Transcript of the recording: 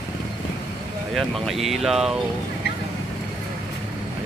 Ayan, mga ilaw.